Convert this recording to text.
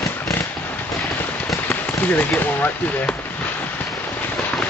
You're gonna get one right through there.